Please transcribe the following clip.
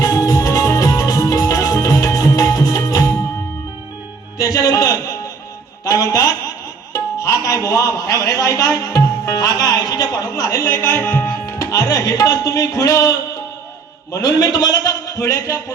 त्याच्यानंतर काय म्हणतात, हा काय बुवा भाड्या म्हणायचा आहे काय, हा काय आयशीच्या पोटातून आलेला आहे काय? अरे हे तर तुम्ही खुळ, म्हणून मी तुम्हाला त्या खुळ्याच्या.